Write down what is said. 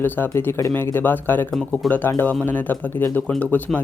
ಸಹ ಪ್ರೀತಿ ಕಡಿಮೆಯಾಗಿದೆ. ಬಾಸ್ ಕಾರ್ಯಕ್ರಮಕ್ಕೂ ಕೂಡ ತಾಂಡವ ಅಮ್ಮನನ್ನೇ ತಪ್ಪಾಗಿ ತಿಳಿದುಕೊಂಡು ಕುಸುಮ.